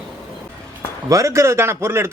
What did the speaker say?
வறுக்கிறதுக்கான பொருள் எடுத்து.